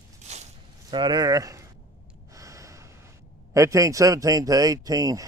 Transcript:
Right there. 1817 to 18.